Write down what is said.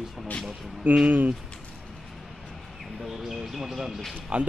Use பண்ண bathroom. அந்த ஒரு இது மட்டும் தான் இருந்துச்சு. அந்த.